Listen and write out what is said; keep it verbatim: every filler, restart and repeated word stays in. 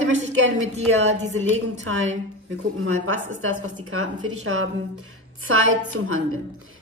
Möchte ich gerne mit dir diese Legung teilen. Wir gucken mal, was ist das, was die Karten für dich haben. Zeit zum Handeln.